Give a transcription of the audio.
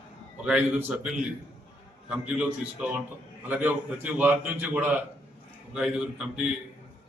ఒక 5 సభ్యుల్ని కమిటీలో తీసుకోమంటాం. అలాగే ప్రతి వార్డు నుంచి కూడా ఒక 5 కమిటీ.